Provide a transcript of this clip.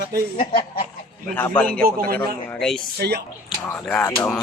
Habal lang gyapon ta karon, mga guys. Oh, dira ato.